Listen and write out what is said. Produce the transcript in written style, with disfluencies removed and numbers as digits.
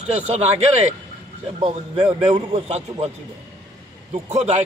Station ଆଗରେ ସେ ନେହେରୁଙ୍କ ଷ୍ଟାଚୁ ବସିବ। ଦୁଃଖଦାୟକ।